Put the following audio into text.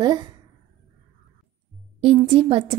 ഇഞ്ചിയും പച്ച.